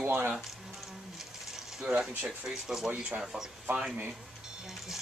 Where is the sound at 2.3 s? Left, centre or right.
Centre.